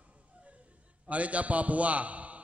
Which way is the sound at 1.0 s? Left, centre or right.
Right.